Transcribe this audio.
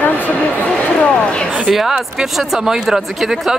Dam sobie futro. Ja, pierwsze co, moi drodzy, kiedy Klaudia